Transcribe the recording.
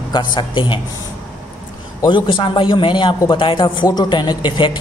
कर सकते हैं। और जो किसान भाइयों मैंने आपको बताया था फोटोटेनिक इफेक्ट।